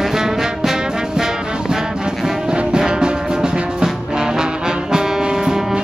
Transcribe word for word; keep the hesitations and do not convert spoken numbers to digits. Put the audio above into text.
(no speech)